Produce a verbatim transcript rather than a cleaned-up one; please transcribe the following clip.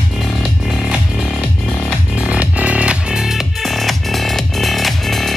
(no speech)